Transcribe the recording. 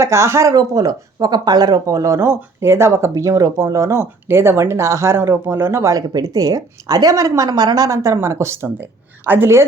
ఆహార రూపంలో, ఒక పళ్ళ రూపంలోనో లేదా ఒక బియ్యం రూపంలోనో లేదా వండిన ఆహారం రూపంలోనో వాళ్ళకి పెడితే అదే మనకు మన మరణానంతరం మనకు వస్తుంది. అది లేదు.